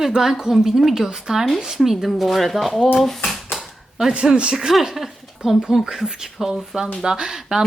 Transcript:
Ben kombinimi göstermiş miydim bu arada? Of! Açın ışıkları. Pompon kız gibi olsam da ben.